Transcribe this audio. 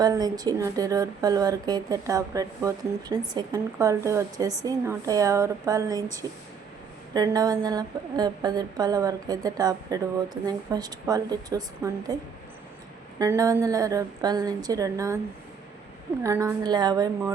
రూపాయల నుంచి 120 రూపాయల వరకు అయితే టాప్ రేట్ పోతుంది friends. Second quality వచ్చేసి 150 రూపాయల నుంచి 210 రూపాయల వరకు అయితే టాప్ రేట్ పోతుంది. ఇంకా ఫస్ట్ క్వాలిటీ చూసుకుంటే 220 రూపాయల నుంచి 250, 3.